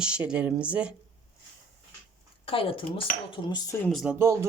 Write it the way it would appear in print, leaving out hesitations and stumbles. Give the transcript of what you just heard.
Şişelerimizi kaynatılmış, soğutulmuş suyumuzla doldur.